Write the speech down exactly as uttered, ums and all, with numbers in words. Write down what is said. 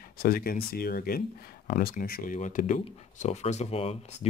So as you can see here again, I'm just gonna show you what to do. So first of all,